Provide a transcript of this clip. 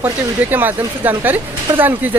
के वीडियो के माध्यम से जानकारी प्रदान की जाए।